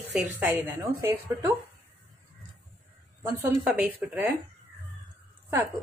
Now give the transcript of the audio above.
ಸೇರಿಸ್ತಾ ಇದ್ದೀನಿ ನಾನು. ಸೇರಿಸ್ಬಿಟ್ಟು ಒಂದು ಸ್ವಲ್ಪ ಬೇಯಿಸ್ಬಿಟ್ರೆ ಸಾಕು.